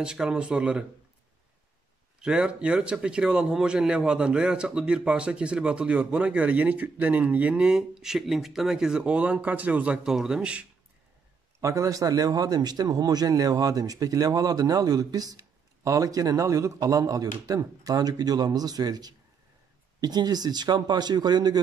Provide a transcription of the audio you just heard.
Çıkarma soruları. Yarıçapı 2R olan homojen levhadan R yarıçaplı bir parça kesilip atılıyor. Buna göre yeni kütlenin yeni şeklin kütle merkezi O'dan kaç R uzakta olur demiş. Arkadaşlar levha demiş değil mi? Homojen levha demiş. Peki levhalarda ne alıyorduk biz? Ağırlık yerine ne alıyorduk? Alan alıyorduk değil mi? Daha önceki videolarımızda söyledik. İkincisi çıkan parça yukarı yönde.